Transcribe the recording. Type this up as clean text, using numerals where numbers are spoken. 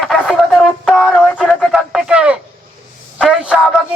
ফ্যাসিবাদের উত্থান হয়েছিল যেখান থেকে, সেই শাহবাগী।